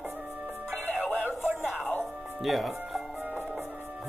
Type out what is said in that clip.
Farewell for now. Yeah.